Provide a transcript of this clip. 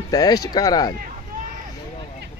Teste, caralho.